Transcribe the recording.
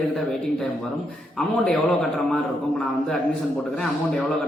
கிட்ட waiting time வரும். Amount எவ்வளோ கட்டுற மாதிரி இருக்கும்? இப்போ நான் வந்து அட்மிஷன் போட்டுக்கிறேன். அமௌண்ட் எவ்வளோ.